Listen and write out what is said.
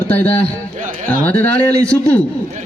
ಬರ್ತಾ ಇದೆ. ಮತ್ತೆ ದಾಳಿಯಲ್ಲಿ ಸುಬ್ಬು.